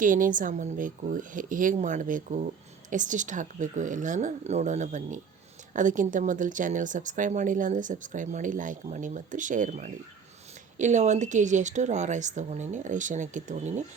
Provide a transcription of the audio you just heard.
ಏನೇನು ಸಾಮಾನು ಬೇಕು, ಹೇಗೆ ಮಾಡಬೇಕು, ಎಷ್ಟೆಷ್ಟು ಹಾಕಬೇಕು ಎಲ್ಲನೂ ನೋಡೋಣ ಬನ್ನಿ. ಅದಕ್ಕಿಂತ ಮೊದಲು ಚಾನೆಲ್ ಸಬ್ಸ್ಕ್ರೈಬ್ ಮಾಡಿಲ್ಲ ಅಂದರೆ ಸಬ್ಸ್ಕ್ರೈಬ್ ಮಾಡಿ, ಲೈಕ್ ಮಾಡಿ ಮತ್ತು ಶೇರ್ ಮಾಡಿ. ಇಲ್ಲ 1 ಕೆಜಿಯಷ್ಟು ರಾ ರೈಸ್ ತೊಗೊಂಡಿನಿ, ರೇಷನ್ ಅಕ್ಕಿ ತೊಗೊಂಡಿನಿ.